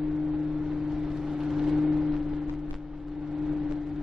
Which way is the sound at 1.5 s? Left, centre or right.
Centre.